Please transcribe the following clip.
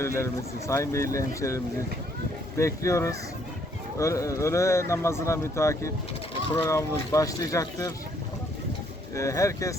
Hemşehrilerimizi, Saimbeyli hemşehrilerimizi bekliyoruz. Öğle namazına mütakip programımız başlayacaktır. Herkes